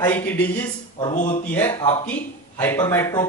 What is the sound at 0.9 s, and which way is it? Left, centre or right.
Speech, left.